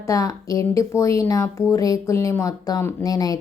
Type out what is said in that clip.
ఎండిపోయిన పూరేకుల్ని మొత్తం నేనైతే.